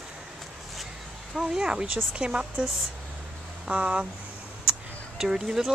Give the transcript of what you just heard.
Oh yeah, we just came up this dirty little